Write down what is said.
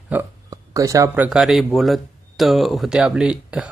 कशा प्रकारे बोलत होते आपले.